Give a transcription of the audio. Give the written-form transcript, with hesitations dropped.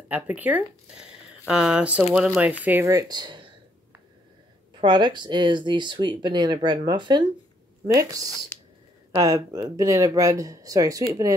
Epicure. So one of my favorite products is the Sweet Banana Bread Muffin Mix. Sweet banana